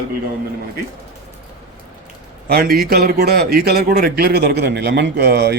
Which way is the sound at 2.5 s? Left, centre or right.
Right.